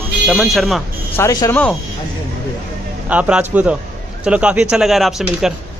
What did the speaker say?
रमन शर्मा, सारे शर्मा हो? आप राजपूत हो। चलो काफ़ी अच्छा लगा यार आपसे मिलकर।